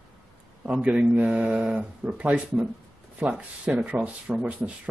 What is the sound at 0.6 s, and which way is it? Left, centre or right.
Speech, centre.